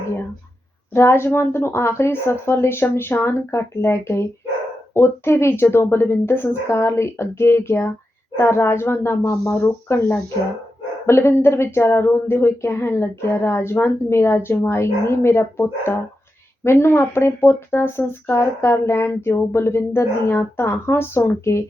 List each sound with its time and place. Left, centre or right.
0.9 s speech: left